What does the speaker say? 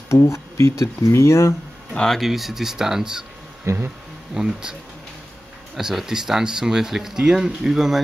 Buch bietet mir eine gewisse Distanz. Und also Distanz zum Reflektieren über meine